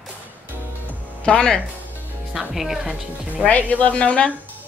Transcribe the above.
Connor. He's not paying attention to me. Right? You love Nona?